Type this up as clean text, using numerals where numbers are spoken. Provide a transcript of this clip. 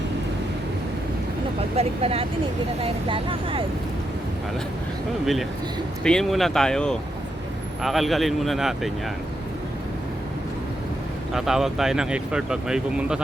Ano, pagbalik pa natin, hindi na tayo naglalakad. Ala, bili. Tingin muna tayo. Kakalkalin muna natin yan. Tatawag tayo ng expert pag may pumunta sa